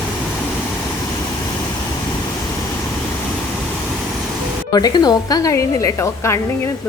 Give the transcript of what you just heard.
അങ്ങോട്ടേക്ക് നോക്കാൻ കഴിയുന്നില്ല കേട്ടോ, കണ്ണിങ്ങനെ.